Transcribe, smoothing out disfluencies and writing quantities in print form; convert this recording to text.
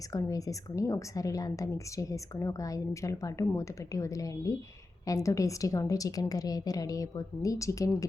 వేసేసుకొని ఒకసారి ఇలా అంతా మిక్స్ చేసేసుకొని ఒక 5 నిమిషాల పాటు మూత పెట్టి వదిలేయండి. ఎంతో టేస్టీగా ఉండే చికెన్ కర్రీ అయితే రెడీ అయిపోతుంది. చికెన్.